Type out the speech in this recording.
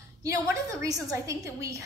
You know, one of the reasons I think that we